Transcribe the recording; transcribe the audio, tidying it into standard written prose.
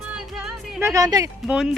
না, গানটা বন্ধু।